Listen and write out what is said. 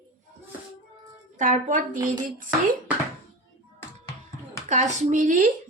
তারপর দিয়ে দিচ্ছি কাশ্মীরি।